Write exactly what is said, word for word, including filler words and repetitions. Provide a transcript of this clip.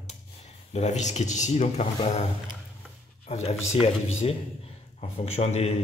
de la vis qui est ici, donc à, à visser et à dévisser en fonction des.